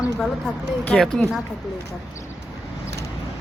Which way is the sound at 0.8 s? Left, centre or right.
Centre.